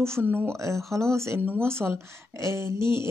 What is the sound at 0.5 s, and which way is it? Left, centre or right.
Speech, right.